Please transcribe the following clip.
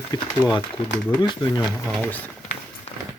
Підкладку доберусь до нього, а ось.